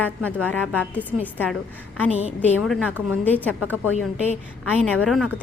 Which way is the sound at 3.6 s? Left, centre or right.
Centre.